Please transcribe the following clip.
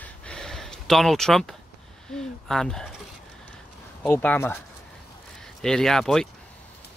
Donald Trump and Obama. Here they are, boy.